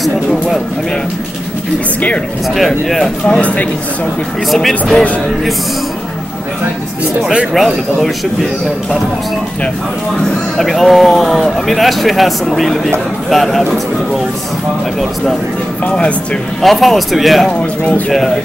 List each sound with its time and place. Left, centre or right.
0.0 s speech: centre
2.5 s speech: centre
3.3 s a man's voice: left
4.5 s speech: centre
7.5 s speech: centre
10.6 s speech: centre
16.6 s speech: centre
17.5 s a man's voice: left